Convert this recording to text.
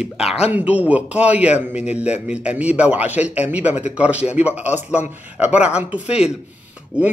يبقى عنده وقاية من الاميبا، وعشان الاميبا ما تتكررش. الاميبا أصلا عبارة عن طفيل.